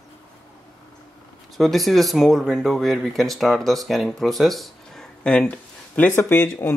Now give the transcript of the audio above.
So this is a small window where we can start the scanning process and place a page on.